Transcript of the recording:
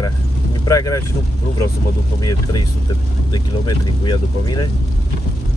Grea. E prea grea și nu vreau să mă duc 1300 de kilometri cu ea după mine.